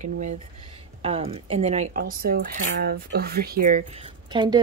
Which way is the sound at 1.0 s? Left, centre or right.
Centre.